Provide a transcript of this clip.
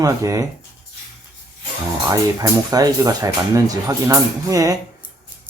하게 아이의 발목 사이즈가 잘 맞는지 확인한 후에.